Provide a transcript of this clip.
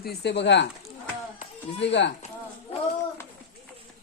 दिसते बघा, दिसली का?